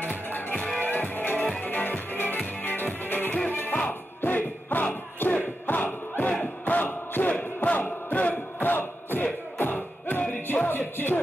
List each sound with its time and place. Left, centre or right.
0.0 s music: left